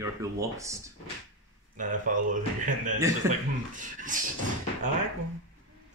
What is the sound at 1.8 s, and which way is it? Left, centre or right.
A man's voice, right.